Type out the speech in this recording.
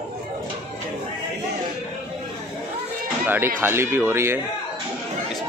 गाड़ी खाली भी हो रही है। इस।